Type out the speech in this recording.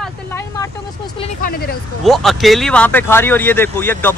Line मारते होंगे उसको, उसके लिए नहीं खाने दे रहे उसको। वो अकेली वहां पे खा रही है। और ये देखो ये।